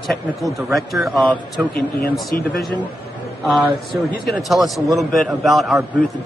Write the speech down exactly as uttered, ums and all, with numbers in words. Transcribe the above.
Technical Director of Token E M C Division. Uh, so he's gonna tell us a little bit about our booth.